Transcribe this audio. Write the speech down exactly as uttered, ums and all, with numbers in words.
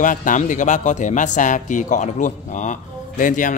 Các bác tắm thì các bác có thể massage kỳ cọ được luôn. Đó. Lên cho em.